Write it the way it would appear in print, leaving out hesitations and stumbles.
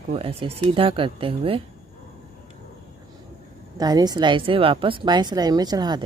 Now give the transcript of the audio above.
को ऐसे सीधा करते हुए दाहिनी सिलाई से वापस बाएं सिलाई में चढ़ा दें।